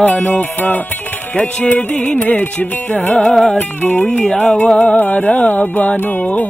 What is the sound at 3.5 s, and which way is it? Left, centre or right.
Music, left.